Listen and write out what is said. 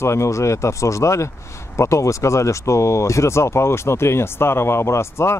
С вами уже это обсуждали. Потом вы сказали, что дифференциал повышенного трения старого образца.